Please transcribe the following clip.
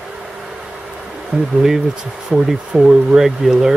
I believe it's a 44 regular.